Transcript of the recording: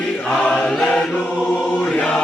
Alleluja.